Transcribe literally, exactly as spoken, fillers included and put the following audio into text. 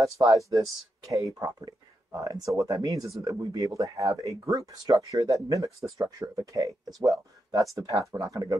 Satisfies this K property. Uh, and so what that means is that we'd be able to have a group structure that mimics the structure of a K as well. That's the path we're not gonna go.